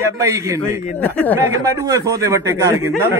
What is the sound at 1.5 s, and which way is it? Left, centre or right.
Speech, centre.